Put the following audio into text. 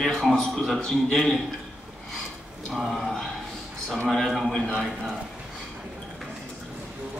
Приехал в Москву за 3 недели. Со мной рядом были, да.